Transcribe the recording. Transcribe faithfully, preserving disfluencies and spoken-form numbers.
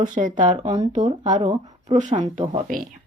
তার অন্তর আরও প্রশান্ত হবে।